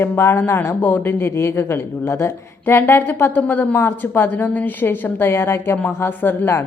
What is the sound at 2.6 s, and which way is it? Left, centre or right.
Speech, left.